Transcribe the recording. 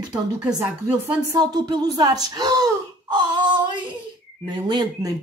O botão do casaco do elefante saltou pelos ares. Ai! Nem lento nem